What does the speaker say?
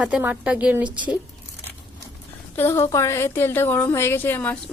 হাতে মাঠটা গেড়ে নিচ্ছি। তো দেখো কড়াইয়ে তেলটা গরম হয়ে গেছে, মাছ।